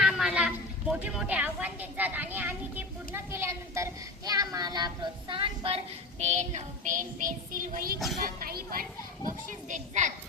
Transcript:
आम्हाला मोठे मोठे आव्हान देत जात आणि आम्ही ते पूर्ण केल्यानंतर ते आम्हाला प्रोत्साहनपर पेन, पेन्सिल, वही किंवा काही पण बक्षीस देत जात.